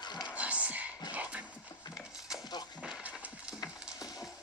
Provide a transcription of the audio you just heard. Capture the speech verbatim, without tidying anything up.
What's that? Look. Look.